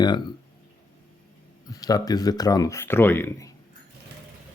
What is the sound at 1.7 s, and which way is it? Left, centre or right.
Speech, centre.